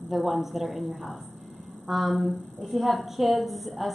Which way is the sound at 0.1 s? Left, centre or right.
Centre.